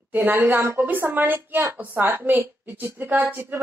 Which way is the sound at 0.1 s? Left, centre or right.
Right.